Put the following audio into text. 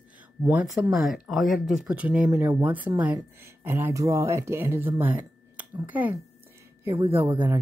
Once a month. All you have to do is put your name in there once a month, and I draw at the end of the month. Okay, here we go. We're going to